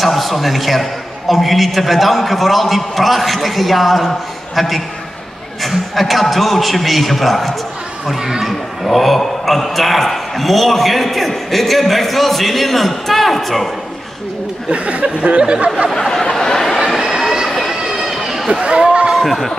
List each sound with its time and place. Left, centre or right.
0.0 s a man's voice: centre
8.1 s speech: centre
8.5 s a man's voice: centre
14.7 s speech: right
16.1 s a sound: centre
17.0 s a sound: centre
18.5 s chatter: right
19.1 s speech: centre